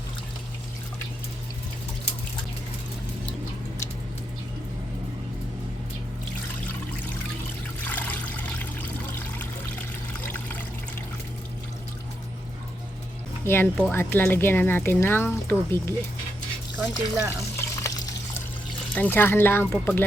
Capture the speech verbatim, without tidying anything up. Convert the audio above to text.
Yan po, at lalagyan na natin ng tubig. Konti lang. Tansyahan lang po pag.